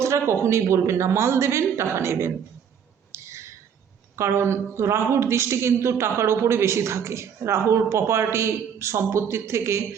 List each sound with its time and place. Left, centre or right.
0.0 s a man's voice: right
3.1 s a sound: right
4.2 s a man's voice: right